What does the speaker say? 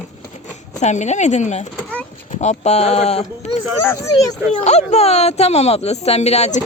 Sen binemedin mi? Hoppa. Hızlı hızlı yapıyorum. Hoppa. Tamam ablası, sen birazcık.